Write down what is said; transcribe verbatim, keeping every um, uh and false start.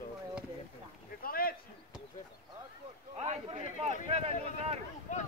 Ajmo brže pas, gledaj Lazaru.